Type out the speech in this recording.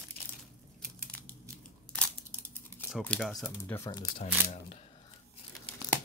Let's hope we got something different this time around.